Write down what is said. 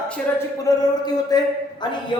अक्षराची पुनरावृत्ती होते आणि.